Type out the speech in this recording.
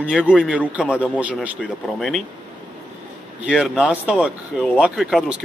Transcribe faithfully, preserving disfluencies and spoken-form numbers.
U njegovim je rukama da može nešto i da promeni, jer nastavak ovakve kadrovske